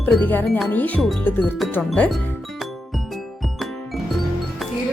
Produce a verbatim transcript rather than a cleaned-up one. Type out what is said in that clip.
പ്രതികാരം ഞാൻ ഈ ഷൂട്ടിൽ തീർത്തിട്ടുണ്ട്.